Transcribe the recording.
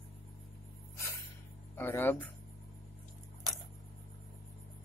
और अब।